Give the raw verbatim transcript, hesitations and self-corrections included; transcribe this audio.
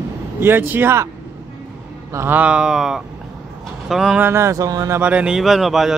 一月七号，然后松松慢慢，松松那八点零一分，八。